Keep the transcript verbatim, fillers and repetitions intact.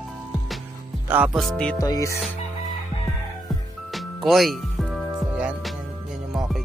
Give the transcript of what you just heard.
Tapos dito is koi. So yan, yan, yan yung mga koi.